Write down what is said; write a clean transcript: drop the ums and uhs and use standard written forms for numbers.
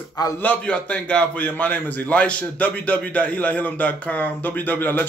I love you. I thank God for you. My name is Elisha. www.elihillum.com. www.